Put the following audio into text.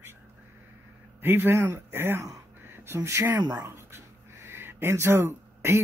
He found, yeah, some shamrocks. And so he